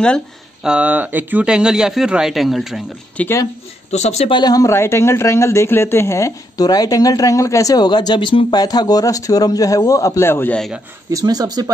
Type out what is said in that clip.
Angle, acute angle या फिर right angle triangle. ठीक है, तो सबसे पहले हम right angle triangle देख लेते हैं। तो right angle triangle कैसे होगा, जब इसमें पाइथागोरस थ्योरम जो है वो अप्लाई हो जाएगा। इसमें सबसे